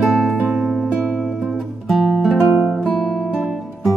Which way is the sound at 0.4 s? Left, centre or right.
Right.